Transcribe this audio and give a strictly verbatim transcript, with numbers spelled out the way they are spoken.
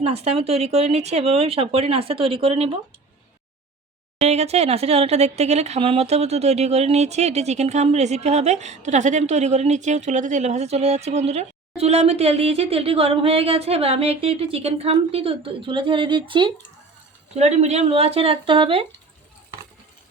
নাস্তা আমি তৈরি করে নিচ্ছি। এবার আমি সবকটি নাস্তা তৈরি করে নেব। হয়ে গেছে নাস্তাটি অনেকটা দেখতে গেলে খামার মতো মতো তৈরি করে নিয়েছি। এটি চিকেন খাম রেসিপি হবে। তো নাস্তাটি আমি তৈরি করে নিচ্ছি। চুলাতে তেল ভাজা চলে যাচ্ছে বন্ধুরা। চুলা আমি তেল দিয়েছি, তেলটি গরম হয়ে গেছে। এবার আমি একটি একটি চিকেন খামটি চুলা ছেড়ে দিচ্ছি। চুলাটি মিডিয়াম লো আছে রাখতে হবে।